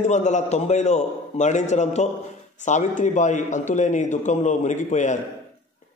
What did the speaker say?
1890లో మరణించడంతో సావిత్రిబాయి అంతులేని దుఃఖంలో మునిగిపోయారు.